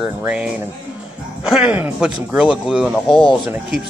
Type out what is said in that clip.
and rain, and put some Gorilla Glue in the holes, and it keeps